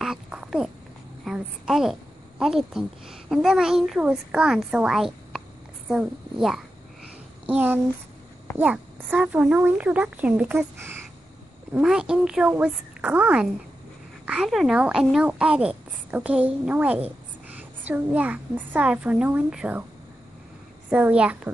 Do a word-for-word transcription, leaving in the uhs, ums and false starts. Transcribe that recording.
Add clip. I was edit, editing, and then my intro was gone, so I, so yeah. And yeah, sorry for no introduction because my intro was gone. I don't know, and no edits, okay? No edits. So yeah, I'm sorry for no intro. So yeah.